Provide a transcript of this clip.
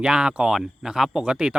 หญ้าก่อนนะครับ ปกติ